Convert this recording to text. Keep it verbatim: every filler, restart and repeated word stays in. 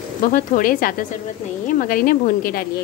बहुत थोड़े, ज़्यादा ज़रूरत नहीं है, मगर इन्हें भून के डालिए।